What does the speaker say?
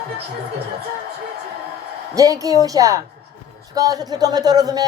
Dzięki, Jusia! Szkoda, że tylko my to rozumiemy.